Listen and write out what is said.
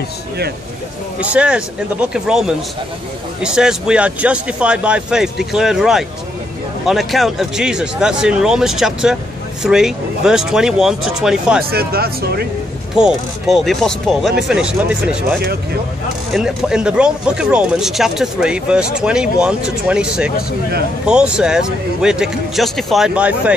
Yeah. He says in the book of Romans, he says we are justified by faith, declared right, on account of Jesus. That's in Romans chapter 3, verse 21 to 25. Who said that? Sorry? Paul, the Apostle Paul. Let me finish, right? Okay. In the book of Romans, chapter 3, verse 21 to 26, Paul says we're justified by faith.